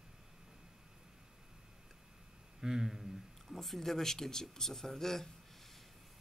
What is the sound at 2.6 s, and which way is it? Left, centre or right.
Speech, right.